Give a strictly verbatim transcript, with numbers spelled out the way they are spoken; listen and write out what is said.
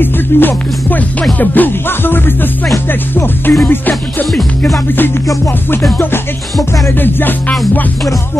Strictly off, cause punch like the booty. The lyrics the same, that's for you to be stepping to me. Cause I be to come off with a dope. It's more better than Jeff. I rock with a.